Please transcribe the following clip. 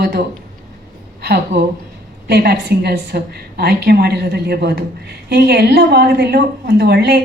ಹಾಗೂ playback singers ಆಯ್ಕೆ ಮಾಡಿರೋದ್ರಲ್ಲಿರ್ಬೋದು, ಹೀಗೆ ಎಲ್ಲ ಭಾಗದಲ್ಲೂ ಒಂದು ಒಳ್ಳೆ.